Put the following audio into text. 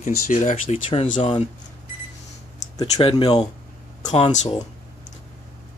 You can see it actually turns on the treadmill console.